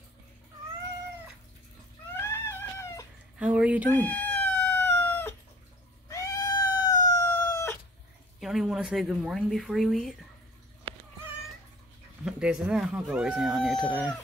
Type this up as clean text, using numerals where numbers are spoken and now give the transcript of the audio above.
How are you doing? You don't even want to say good morning before you eat? Daisy, I'll go easy on you today.